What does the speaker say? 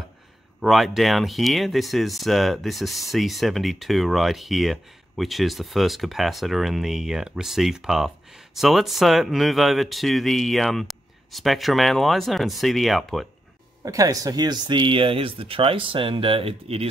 right down here. This is C72 right here, which is the first capacitor in the receive path. So let's move over to the spectrum analyzer and see the output. Okay, so here's the trace, and it is